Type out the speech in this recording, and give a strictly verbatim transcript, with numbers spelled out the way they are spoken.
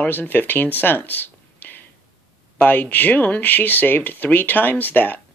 and fifteen cents. By June, she saved three times that.